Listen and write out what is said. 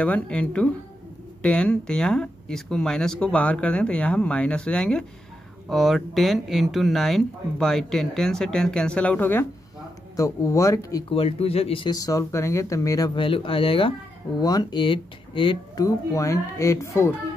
7 into 10, तो यहाँ इसको माइनस को बाहर कर दें तो यहाँ माइनस हो जाएंगे, और 10 into 9 by 10, 10 से 10 कैंसिल आउट हो गया। तो work equal to जब इसे सॉल्व करेंगे तो मेरा वैल्यू आ जाएगा 1882.84।